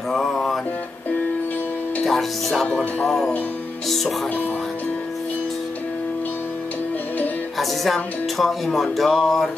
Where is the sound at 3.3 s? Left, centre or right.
Left.